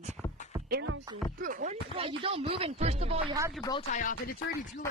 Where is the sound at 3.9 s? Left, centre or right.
Left.